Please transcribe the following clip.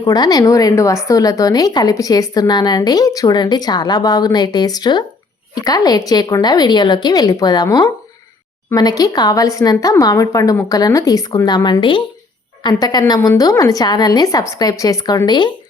కూడా నేను రెండు వస్తువులతోని కలిపి చేస్తున్నానండి. చూడండి, చాలా బాగున్నాయి టేస్ట్. ఇక లేట్ చేయకుండా వీడియోలోకి వెళ్ళిపోదాము. మనకి కావలసినంత మామిడి పండు ముక్కలను తీసుకుందామండి. అంతకన్నా ముందు మన ఛానల్ని సబ్స్క్రైబ్ చేసుకోండి.